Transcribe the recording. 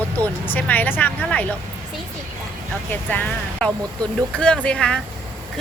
ตุ๋นใช่ไหมแล้วชามเท่าไหร่ลูก 40จ้ะ โอเคจ้าเต่าหมูตุ๋นดูเครื่องสิคะ